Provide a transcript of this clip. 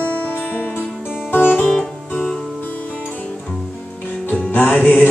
The night is.